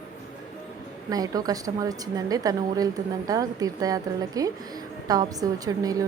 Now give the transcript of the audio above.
Night customer వచ్చిందండి, తను ఊరు వెళ్తుందంట తీర్థయాత్రలకి. టాప్స్, చున్నీలు.